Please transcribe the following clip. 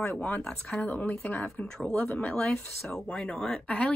I want. That's kind of the only thing I have control of in my life, so why not? I highly